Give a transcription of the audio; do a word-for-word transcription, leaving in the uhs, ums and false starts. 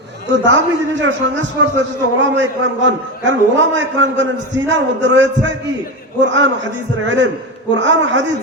তো দামি জিনিসের সংস্পর্শে এসেছে ওলামা ইকরামগণ, কারণ ওলামা ইকরামগণের সিনার মধ্যে রয়েছে কি? কোরআন হাদিসের ইলম। কোরআন হাদিস।